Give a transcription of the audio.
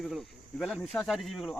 ಇವೆಲ್ಲ ನಿಶಾಚಾರಿ ಜೀವಿಗಳು.